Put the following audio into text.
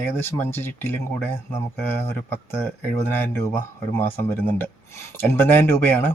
ഏകദേശം 5 ചിട്ടിയിലും കൂടെ നമുക്ക് ഒരു 10-70,000 രൂപ ഒരു മാസം വരുന്നുണ്ട്. 80,000 രൂപയാണ്.